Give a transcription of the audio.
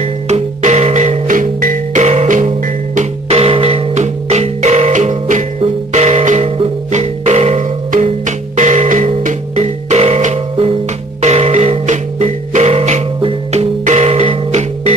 (no speech)